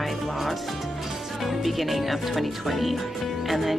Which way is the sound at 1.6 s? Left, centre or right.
Centre.